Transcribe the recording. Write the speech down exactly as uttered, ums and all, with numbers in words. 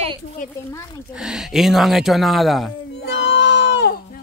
Que te manden, que Y no han hecho nada. No.